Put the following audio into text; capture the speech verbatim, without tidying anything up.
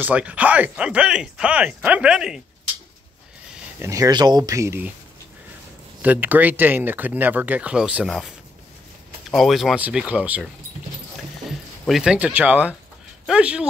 Like, hi, I'm Penny. Hi, I'm Penny. And here's old Petey, the Great Dane that could never get close enough. Always wants to be closer. What do you think, T'Challa? She